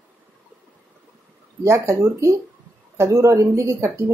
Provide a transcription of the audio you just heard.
या खजूर और इमली की खट्टी।